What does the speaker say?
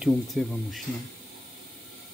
תיאום צבע מושלם.